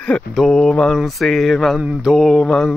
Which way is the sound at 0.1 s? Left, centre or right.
Centre.